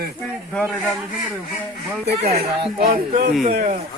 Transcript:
Tui dhor এটা।